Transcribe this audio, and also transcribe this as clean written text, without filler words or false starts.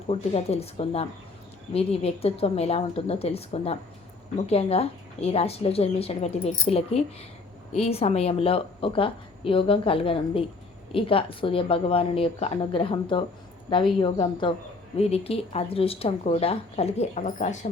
పూర్తిగా తెలుసుకుందాం. వీరి వ్యక్తిత్వం ఎలా ఉంటుందో తెలుసుకుందాం. ముఖ్యంగా ఈ రాశిలో జన్మించినటువంటి వ్యక్తులకి ఈ సమయంలో ఒక యోగం కలగనుంది. ఇక సూర్య భగవానుని యొక్క అనుగ్రహంతో, రవి యోగంతో వీరికి అదృష్టం కూడా కలిగే అవకాశం.